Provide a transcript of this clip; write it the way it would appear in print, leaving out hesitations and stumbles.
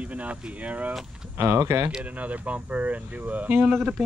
Even out the aero. Oh, okay. Get another bumper and do a... Yeah, look at the